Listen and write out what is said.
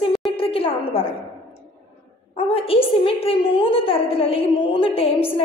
സിമെട്രിക്കലാണെന്ന് പറയും. അപ്പോൾ ഈ സിമെട്രി മൂന്ന് തരത്തിൽ അല്ലെങ്കിൽ മൂന്ന് ടേംസിൽ.